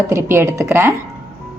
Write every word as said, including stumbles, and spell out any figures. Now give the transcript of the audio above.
திருப்பி எடுத்துக்கிறேன்.